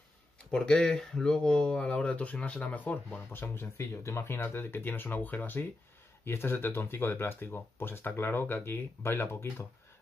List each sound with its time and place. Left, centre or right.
0.5 s speech: centre; by 9.7 s left